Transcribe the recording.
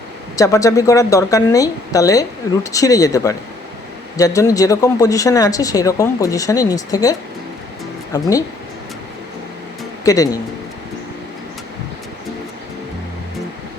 চাপাচাপি করার দরকার নেই, তাহলে রুট ছিঁড়ে যেতে পারে। যার জন্য যেরকম পজিশনে আছে সেই রকম পজিশনে নিচ থেকে আপনি কেটে নিন।